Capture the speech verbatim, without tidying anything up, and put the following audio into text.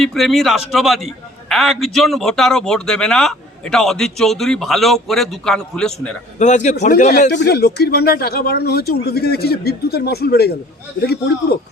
প্রেমী রাষ্ট্রবাদী একজন ভোটারও ভোট দেবে না। এটা অধীর চৌধুরী ভালো করে দোকান খুলে শুনে রাখ। দাদা, আজকে খড়গ্রামে একটা বিষয়, লক্ষ্মীর ভান্ডারে টাকা বাড়ানো হয়েছে, উল্টো দিকে দেখছি যে বিদ্যুতের মাসুল বেড়ে গেল, এটা কি পরিপূরক?